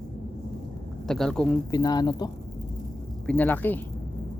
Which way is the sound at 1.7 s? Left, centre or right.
Centre.